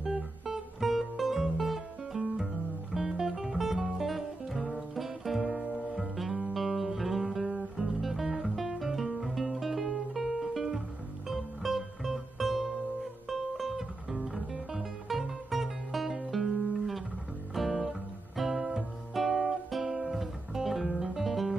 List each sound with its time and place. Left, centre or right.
0.0 s music: centre
7.5 s guitar: centre
11.2 s music: centre
17.6 s guitar: centre
19.7 s music: centre